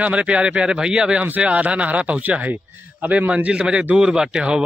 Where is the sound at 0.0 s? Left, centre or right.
Right.